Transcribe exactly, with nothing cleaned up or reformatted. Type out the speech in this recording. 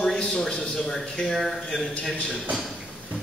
Resources of our care and attention.